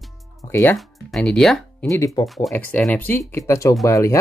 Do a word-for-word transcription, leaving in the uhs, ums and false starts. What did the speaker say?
Oke ya. Nah, ini dia. Ini di Poco X N F C. Kita coba lihat.